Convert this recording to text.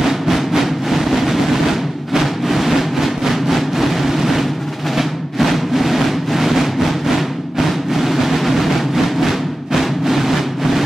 (no speech)